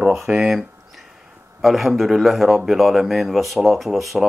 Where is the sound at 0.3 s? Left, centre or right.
Centre.